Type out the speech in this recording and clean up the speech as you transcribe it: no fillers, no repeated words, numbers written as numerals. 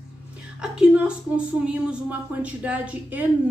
Aqui nós consumimos uma quantidade enorme.